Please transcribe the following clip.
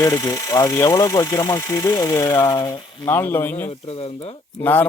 பிளேடுக்கு அது எவ்வளோக்கு வைக்கிறோமோ ஸ்பீடு அது 4ல் வைங்க. வெட்டுறதா இருந்தால்.